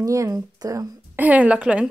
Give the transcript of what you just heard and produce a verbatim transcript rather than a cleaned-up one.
Niente. La Chloe.